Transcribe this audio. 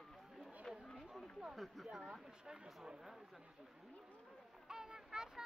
Ja.